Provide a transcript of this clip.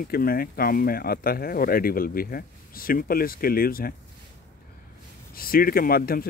में काम में आता है और एडिबल भी है। सिंपल इसके लीव्स हैं। सीड के माध्यम से।